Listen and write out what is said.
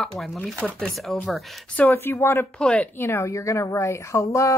One. Let me flip this over. So if you want to put, you know, you're going to write hello.